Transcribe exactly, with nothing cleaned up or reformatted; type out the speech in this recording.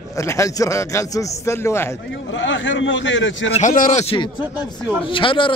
الحاج راه خاصو ستة لواحد. راه آخر موديل هادشي. شحال رشيد؟ Toutes options. شحال؟